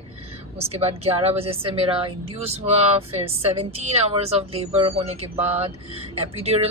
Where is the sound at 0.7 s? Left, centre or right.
Right.